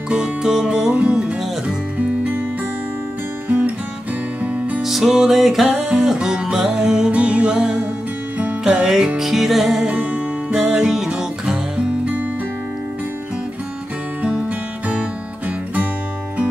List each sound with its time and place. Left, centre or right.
0.1 s music: centre
2.0 s music: right
3.4 s music: right
4.8 s music: centre
5.7 s music: centre
9.8 s music: right
10.7 s music: centre
14.9 s music: right